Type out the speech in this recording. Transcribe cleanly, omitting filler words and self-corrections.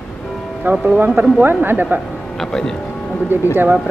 Kalau peluang perempuan ada, Pak? Apanya? Untuk jadi cawapres.